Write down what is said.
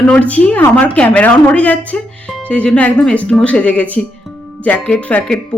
নড়ছি, আমার ক্যামেরাও নড়ে যাচ্ছে, সেই জন্য একদম এস্কিমো সেজে গেছি। জ্যাকেট ফ্যাকেট।